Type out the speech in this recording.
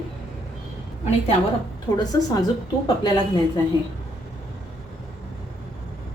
आणि त्यावर थोडंसं साजूक तूप आपल्याला घालायचं आहे.